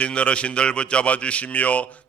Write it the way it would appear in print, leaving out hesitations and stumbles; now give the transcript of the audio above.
어르신들 붙잡아 주시며